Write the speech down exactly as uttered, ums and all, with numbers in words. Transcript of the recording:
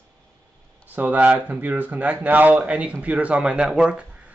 so that computers connect. Now any computers on my network.